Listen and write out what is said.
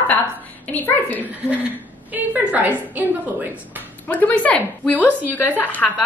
Apps and eat fried food. And eat french fries and buffalo wings. What can we say? We will see you guys at Half.